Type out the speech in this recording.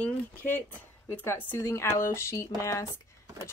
Kit. It's got soothing aloe sheet mask, a